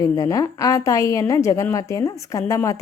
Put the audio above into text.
ಆ ತಾಯಿಯನ್ನು, ಜಗನ್ಮಾತೆಯನ್ನು ಸ್ಕಂದಮಾತೆ.